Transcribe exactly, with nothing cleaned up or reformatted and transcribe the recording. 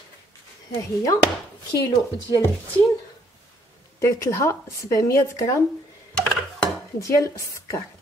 ها هي كيلو ديال التين درت لها سبعمية غرام ديال السكر.